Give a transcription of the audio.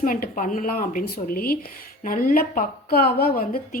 பண்ணலாம் அப்படின்னு சொல்லி நல்ல பக்காவாக வந்து.